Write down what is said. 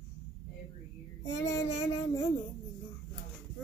Every year. Na, na, na, na, na, na, na.